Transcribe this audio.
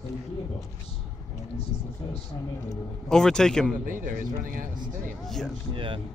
Overtake him. The leader is running out of steam. Yeah. Yeah.